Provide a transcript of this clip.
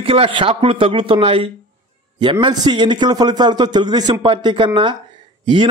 ఇలా షాకులు తగులుతున్నాయి? ఎమ్మెల్సీ ఎన్నికల ఫలితాలతో తెలుగుదేశం పార్టీ కన్నా ఈ